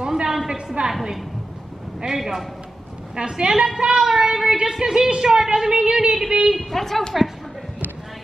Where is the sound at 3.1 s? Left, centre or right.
Right.